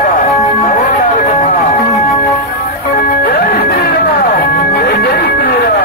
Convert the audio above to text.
జై శ్రీరామ్, జై జై శ్రీరామ్.